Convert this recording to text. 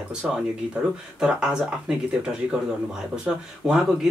छ अन्य गीतहरू, तर आज आफ्नै गीत एउटा रेकर्ड गर्नुभएको छ। उहाँको गीत।